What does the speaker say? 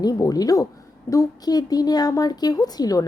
বলিল, দুঃখের দিনে আমার কেহ ছিল না।